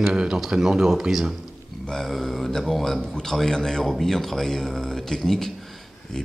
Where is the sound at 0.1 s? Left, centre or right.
Centre.